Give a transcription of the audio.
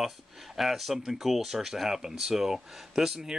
Off as something cool starts to happen. So this in here.